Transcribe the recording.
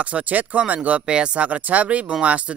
Sak 80-ko man·gope sak 405 student.